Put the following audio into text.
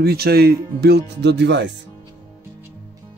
Which I built the device.